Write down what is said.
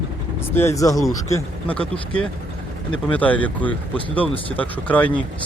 Стоять заглушки на катушки. Я не пам'ятаю, в якої послідовності, так що крайні.